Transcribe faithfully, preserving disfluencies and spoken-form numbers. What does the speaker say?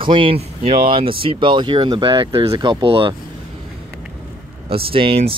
Clean, you know, on the seatbelt here in the back, there's a couple of, of stains.